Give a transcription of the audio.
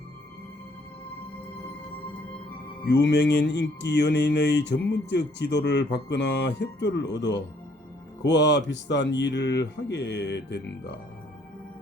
유명인 인기 연예인의 전문적 지도를 받거나 협조를 얻어 그와 비슷한 일을 하게 된다.